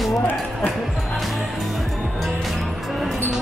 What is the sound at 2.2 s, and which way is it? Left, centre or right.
Music, centre.